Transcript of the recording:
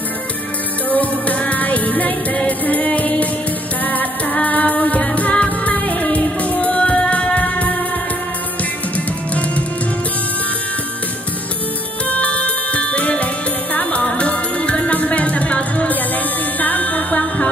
Dongh daaih naaiv deix dauh dauh yaac hnamv meih mbuo. Se laengz zingh camv oc, mbuo yie mbuo norm mbaeqc daaih baaux nzung yaac laengz zingh camv bun buangh taux.